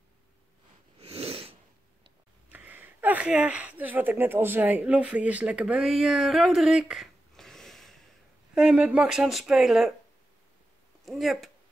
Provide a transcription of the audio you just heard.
Ach ja, dus wat ik net al zei. Lovely is lekker bij Roderick. En met Max aan het spelen. Yep.